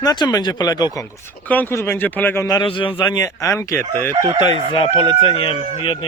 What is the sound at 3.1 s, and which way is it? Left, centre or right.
Speech, left.